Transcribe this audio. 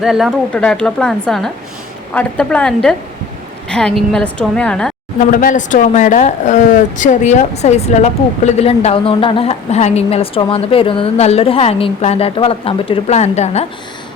എല്ലാം റൂട്ടഡ് ആയിട്ടുള്ള പ്ലാന്റ്സ് ആണ്. അടുത്ത പ്ലാന്റ് ഹാങ്ങിങ് മെലസ്ട്രോമയാണ്. നമ്മുടെ മെലസ്ട്രോമയുടെ ചെറിയ സൈസിലുള്ള പൂക്കൾ ഇതിലുണ്ടാവുന്നതുകൊണ്ടാണ് ഹാങ്ങിങ് മെലസ്ട്രോമ എന്ന് പേര് വന്നത്. നല്ലൊരു ഹാങ്ങിങ് പ്ലാന്റ് ആയിട്ട് വളർത്താൻ പറ്റിയൊരു പ്ലാന്റാണ്.